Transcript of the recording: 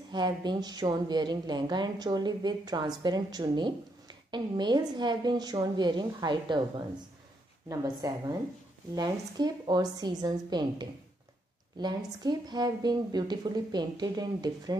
Have been shown wearing lehenga and choli with transparent chunni, and males have been shown wearing high turbans. Number 7. Landscape or seasons painting. Landscape have been beautifully painted in different